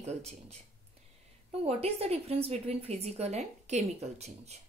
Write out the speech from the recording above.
Change. Now, what is the difference between physical and chemical change?